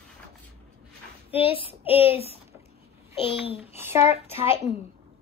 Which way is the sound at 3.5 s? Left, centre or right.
Centre.